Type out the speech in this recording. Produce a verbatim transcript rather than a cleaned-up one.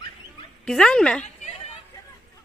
Güzel mi?